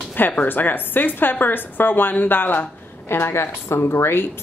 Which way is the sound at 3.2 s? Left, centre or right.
Left.